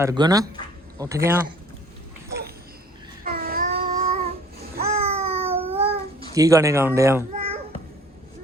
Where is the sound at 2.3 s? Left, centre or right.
Right.